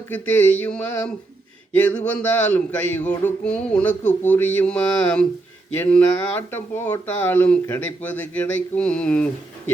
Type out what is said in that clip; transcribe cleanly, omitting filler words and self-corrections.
தெரியுமா? எது வந்தாலும் கை கொடுக்கும் உனக்கு புரியுமா? என்ன ஆட்டம் போட்டாலும் கிடைப்பது கிடைக்கும்.